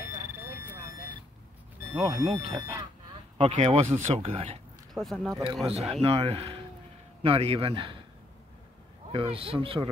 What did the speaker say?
Oh, I moved it. Okay, it wasn't so good. It was another It was penny. not even. It was some sort of.